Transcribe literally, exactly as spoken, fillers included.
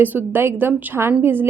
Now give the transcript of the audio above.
सुद्धा एकदम छान भिजले.